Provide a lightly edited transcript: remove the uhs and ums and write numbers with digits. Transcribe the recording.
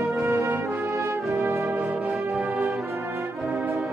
(no speech)